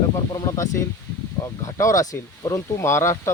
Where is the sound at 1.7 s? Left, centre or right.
Left.